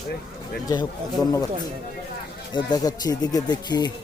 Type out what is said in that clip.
যাই হোক, ধন্যবাদ। দেখাচ্ছি এদিকে দেখি।